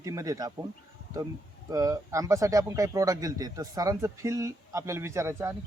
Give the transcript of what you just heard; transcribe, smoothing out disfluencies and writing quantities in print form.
मध्ये आहेत आपण तर आंबासाठी आपण काही प्रोडक्ट दिले तर सरांचं फील आपल्याला विचारायचं आणि.